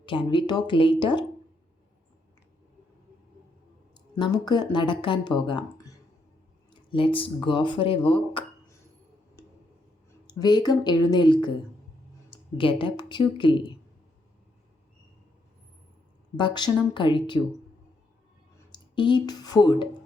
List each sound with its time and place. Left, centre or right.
0.0 s speech: centre
3.9 s speech: centre
10.2 s a woman's voice: centre
16.4 s a woman's voice: centre
18.7 s speech: centre